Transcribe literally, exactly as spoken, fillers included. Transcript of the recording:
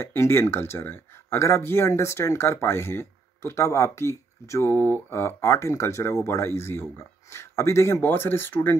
Indian culture है। अगर आप ये अंडरस्टैंड कर पाए हैं तो तब आपकी जो art and culture है वो बड़ा इजी होगा। अभी देखें, बहुत सारे स्टूडेंट।